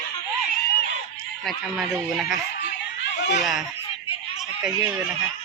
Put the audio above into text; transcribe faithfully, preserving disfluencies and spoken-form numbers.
นะคะมาดูนะคะ กีฬา ชักกะเยอร์นะคะ